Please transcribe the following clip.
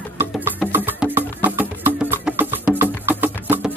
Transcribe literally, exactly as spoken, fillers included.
(no speech)